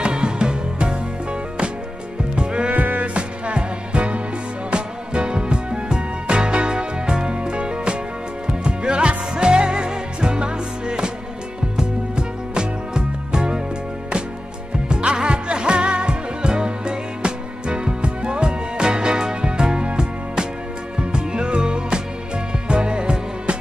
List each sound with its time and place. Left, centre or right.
0.0 s music: right
2.7 s music: right
3.2 s music: right
14.9 s music: right